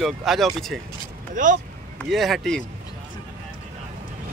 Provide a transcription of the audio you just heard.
लोग आ जाओ पीछे, ये है टीम।